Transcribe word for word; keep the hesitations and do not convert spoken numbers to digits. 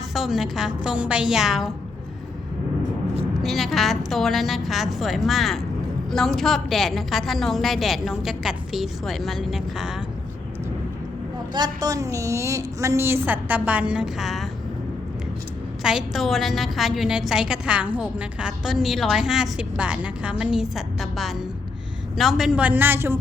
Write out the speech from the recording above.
ส้มนะคะ ทรงใบยาว นี่นะคะ โตแล้วนะคะ สวยมาก น้องชอบแดดนะคะ ถ้าน้องได้แดดน้องจะกัดสีสวยมาเลยนะคะ แล้วก็ต้นนี้มณีสัตบันนะคะ ไซส์โตแล้วนะคะ อยู่ในไซส์กระถางหกนะคะ ต้นนี้ร้อยห้าสิบบาทนะคะมณีสัตบัน น้องเป็นบอนหน้าชม